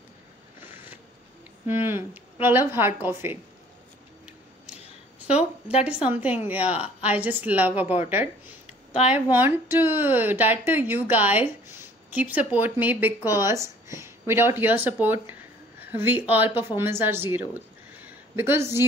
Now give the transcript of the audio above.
I love hard coffee. So that is something I just love about it. So I want to that you guys keep support me, because without your support, we all performers are zero. Because